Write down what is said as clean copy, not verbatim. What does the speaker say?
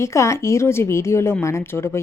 ఇక ఈరోజు వీడియోలో మనం చూడబోయే